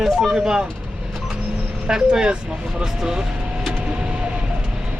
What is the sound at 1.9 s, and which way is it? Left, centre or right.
Speech, right.